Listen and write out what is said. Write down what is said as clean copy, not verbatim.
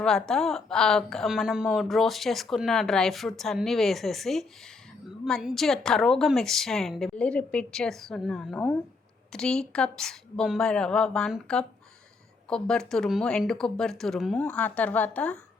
తర్వాత మనము రోస్ట్ చేసుకున్న డ్రై ఫ్రూట్స్ అన్నీ వేసేసి మంచిగా తరోగా మిక్స్ చేయండి. మళ్ళీ రిపీట్ చేస్తున్నాను. 3 కప్స్ బొంబాయి రవ్వ, 1 కప్ కొబ్బరి తురుము, ఎండు కొబ్బరి తురుము, ఆ తర్వాత.